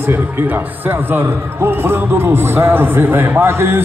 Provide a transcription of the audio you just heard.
Cerqueira César, cobrando no serve bem Magris.